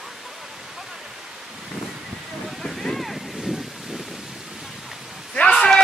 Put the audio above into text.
Sehr schön!